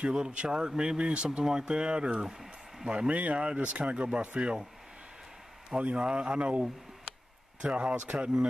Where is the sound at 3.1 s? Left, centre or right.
Right.